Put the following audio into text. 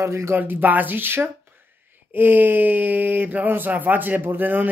Il gol di Basic, e però non sarà facile, Pordenone